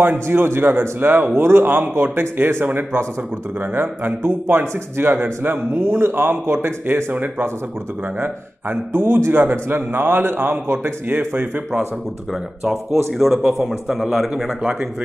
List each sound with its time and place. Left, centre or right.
0.0 s a man's voice: right
13.1 s a man's voice: centre
14.6 s speech: centre